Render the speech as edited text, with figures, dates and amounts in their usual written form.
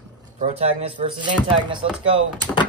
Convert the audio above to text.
Protagonist versus antagonist, let's go.